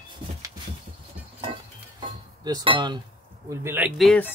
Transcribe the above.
This one will be like this.